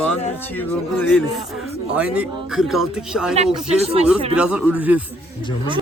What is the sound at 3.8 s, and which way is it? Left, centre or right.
Speech, centre.